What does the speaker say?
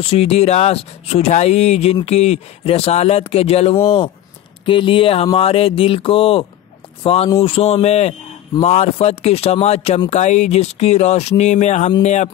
सीधी राह सुझाई, जिनकी रिसालत के जलवों के लिए हमारे दिल को फानूसों में मार्फत की शमा चमकाई, जिसकी रोशनी में हमने।